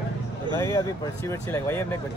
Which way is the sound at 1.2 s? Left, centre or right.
Centre.